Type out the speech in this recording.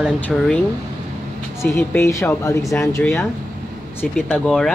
Alan Turing, si Hypatia of Alexandria, si Pythagoras.